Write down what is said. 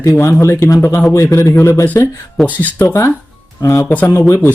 91 হ'লে কিমান টকা হ'ব? এইফালে দেখিবলৈ পাইছে 25 টকা 95 পইচা।